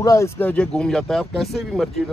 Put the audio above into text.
पूरा इसका जो घूम जाता है, आप कैसे भी मर्जी।